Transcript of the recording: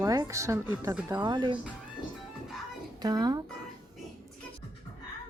Collection і так далі. Так.